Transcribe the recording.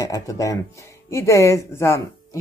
Eto dajem ideje za.